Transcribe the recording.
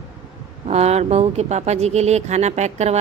और बहू के पापा जी के लिए खाना पैक करवा।